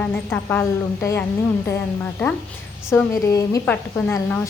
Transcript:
తపాలు ఉంటాయి, అన్నీ ఉంటాయి అన్నమాట. సో మీరు ఏమీ పట్టుకొని వెళ్ళిన.